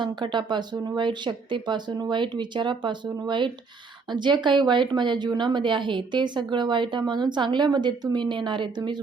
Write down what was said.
संकटापासून, वाईट शक्तीपासून, वाईट विचारापासून, वाईट जे काही वाईट माझ्या जीवनामध्ये आहे ते सगळं वाईटामधून चांगल्यामध्ये तुम्ही नेणारे तुम्हीच.